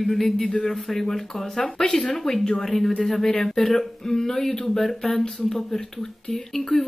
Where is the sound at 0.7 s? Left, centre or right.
Centre.